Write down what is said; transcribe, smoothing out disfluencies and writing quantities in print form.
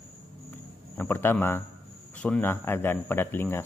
Yang pertama, sunnah azan pada telinga.